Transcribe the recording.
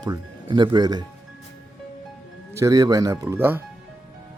എന്റെ പേര് ചെറിയ പൈനാപ്പിൾ ഇതാ.